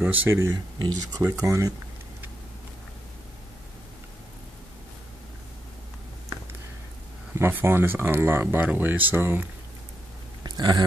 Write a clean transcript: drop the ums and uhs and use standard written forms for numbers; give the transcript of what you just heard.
Go Cydia, and you just click on it. My phone is unlocked, by the way, so I have.